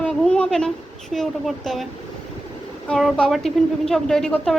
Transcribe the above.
ঘুম হবে না, শুয়ে উঠে পড়তে হবে। আর ওর বাবার টিফিন ফিফিন সব রেডি করতে হবে।